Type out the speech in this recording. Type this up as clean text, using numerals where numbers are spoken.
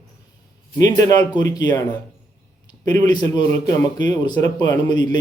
நீண்ட நாள் கோரிக்கையான பெருவழி செல்பவர்களுக்கு நமக்கு ஒரு சிறப்பு அனுமதி இல்லை.